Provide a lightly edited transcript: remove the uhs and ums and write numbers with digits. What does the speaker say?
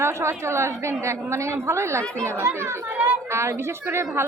সবাই চলে আসবেন, দেখ মানে ভালোই লাগছে মেলাতে এসে। আর বিশেষ করে ভালো।